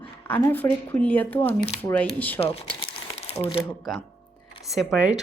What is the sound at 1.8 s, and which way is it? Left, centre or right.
Speech, centre.